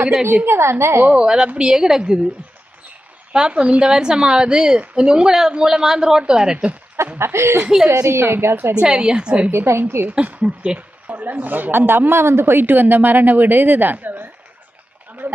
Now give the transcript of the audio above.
கிடக்கு. நீங்க தானே? ஓ, அது அப்படியே கிடக்குது. பாப்போம், இந்த வருஷமாவது உங்களை மூலமா அந்த ரோட்டு வரட்டும். சரி அக்கா, சரி. சரியா, சரி. Okay, thank you. Okay. அந்த அம்மா வந்து போயிட்டு வந்த மரண வீடு இதுதான்.